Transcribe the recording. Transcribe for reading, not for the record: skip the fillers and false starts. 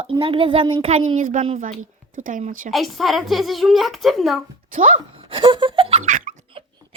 I nagle za nękanie mnie zbanowali. Tutaj macie. Ej, Sara, ty jesteś u mnie aktywna. Co?